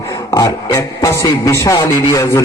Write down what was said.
আর এক পাশে বিশাল এরিয়া জুড়ে।